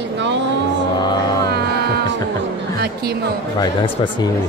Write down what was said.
Nossa! Aqui, amor. Vai, dá um espacinho.